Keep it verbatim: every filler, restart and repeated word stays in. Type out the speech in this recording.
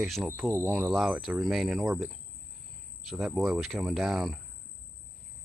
Pull won't allow it to remain in orbit. So that boy was coming down.